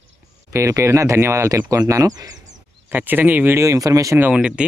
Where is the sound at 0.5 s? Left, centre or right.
Right.